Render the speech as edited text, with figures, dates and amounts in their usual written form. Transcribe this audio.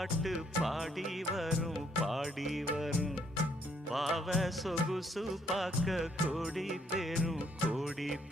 பாட்டு பாடி வரும் பாடி வரும். பாவ சொகுசு பார்க்க கோடி பேரும் கோடி.